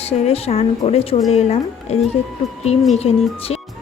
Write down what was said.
সেরে স্নান করে চলে এলাম। এদিকে একটু ক্রিম মেখে নিচ্ছি।